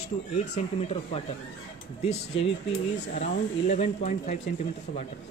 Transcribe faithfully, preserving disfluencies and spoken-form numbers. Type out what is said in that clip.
To eight centimeter of water. This J V P is around eleven point five centimeters of water.